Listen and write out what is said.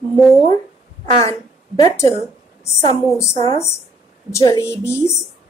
More and better samosas, jalebis,